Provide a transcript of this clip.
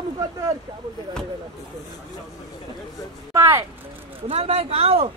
मुकद्दर क्या बोलते गाड़ी का? बाय. कुणाल भाई, कहाँ हो?